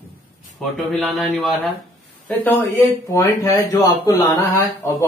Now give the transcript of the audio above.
Photo भी लाना अनिवार्य है। तो ये एक पॉइंट है जो आपको लाना है और।